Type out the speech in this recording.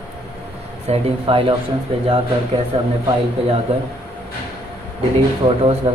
Setting file options पे जाकर कैसे अपने फाइल पे जाकर डिलीट फ़ोटोज़।